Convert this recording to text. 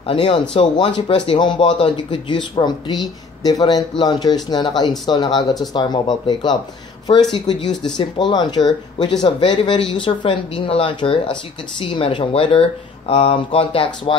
Ano yun? So, once you press the home button, you could use from three different launchers na naka-install na kagad sa Star Mobile Play Club. First, you could use the simple launcher, which is a very, very user-friendly na launcher. As you could see, meron siyang weather, contacts,